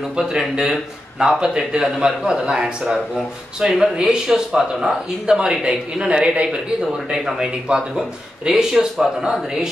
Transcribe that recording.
32, 48 அந்த மாதிரி இருக்கும். அதெல்லாம் ஆன்சராக இருக்கும். ஸோ இந்த மாதிரி ரேஷியோஸ் பார்த்தோம்னா இந்த மாதிரி டைப், இன்னும் நிறைய டைப் இருக்குது. இது ஒரு டைப் நம்ம இன்னைக்கு பார்த்துருக்கோம். ரேஷியோஸ் பார்த்தோம்னா அந்த ரேஷியோ.